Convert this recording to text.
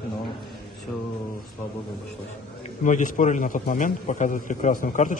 Но все, слава богу, обошлось. Многие спорили на тот момент, показывать ли красную карточку.